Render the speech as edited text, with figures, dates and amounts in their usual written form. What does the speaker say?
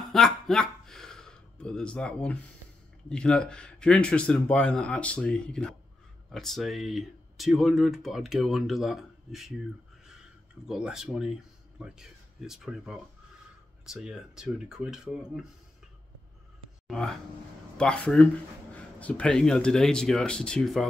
But there's that one. You can, if you're interested in buying that, actually, you can, I'd say 200, but I'd go under that if you have got less money. Like, it's probably about, I'd say, yeah, 200 quid for that one. My bathroom. It's a painting I did ages ago, actually, 2000.